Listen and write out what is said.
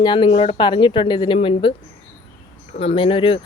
ഞാൻ നിങ്ങളോട് പറഞ്ഞിട്ടുണ്ട് ഇതിന് മുൻപ്. അമ്മേനൊരു.